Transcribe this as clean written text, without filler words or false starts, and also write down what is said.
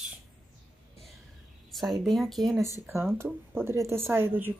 Saí bem aqui nesse canto, poderia ter saído de